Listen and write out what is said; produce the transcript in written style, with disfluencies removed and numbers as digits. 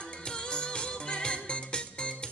Moving.